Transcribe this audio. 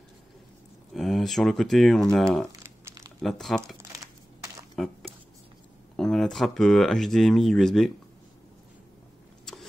Sur le côté, on a la trappe. Hop. On a la trappe HDMI USB.